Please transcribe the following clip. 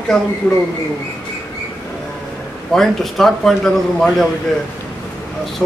ಆದರೂ ಕೂಡ ಒಂದು point, stock point ಏನಾದರೂ ಮಾಡಿ ಅವರಿಗೆ.